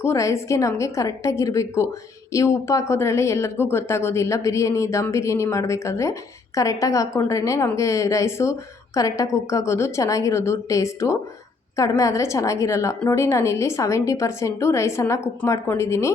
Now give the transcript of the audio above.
ರೈಸ್ಗೆ ನಮಗೆ ಕರೆಕ್ಟಾಗಿರಬೇಕು. ಈ ಉಪ್ಪು ಹಾಕೋದ್ರಲ್ಲೇ ಎಲ್ಲರಿಗೂ ಗೊತ್ತಾಗೋದಿಲ್ಲ. ಬಿರಿಯಾನಿ, ದಮ್ ಬಿರಿಯಾನಿ ಮಾಡಬೇಕಾದ್ರೆ ಕರೆಕ್ಟಾಗಿ ಹಾಕ್ಕೊಂಡ್ರೇ ನಮಗೆ ರೈಸು ಕರೆಕ್ಟಾಗಿ ಕುಕ್ ಆಗೋದು, ಚೆನ್ನಾಗಿರೋದು ಟೇಸ್ಟು. ಕಡಿಮೆ ಆದರೆ ಚೆನ್ನಾಗಿರಲ್ಲ. ನೋಡಿ, ನಾನಿಲ್ಲಿ 70% ರೈಸನ್ನು ಕುಕ್ ಮಾಡ್ಕೊಂಡಿದ್ದೀನಿ.